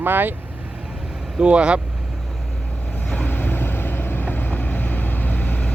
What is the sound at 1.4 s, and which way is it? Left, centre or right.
Speech, centre.